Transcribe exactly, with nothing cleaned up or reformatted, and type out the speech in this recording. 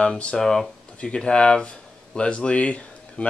Um, so if you could have Leslie come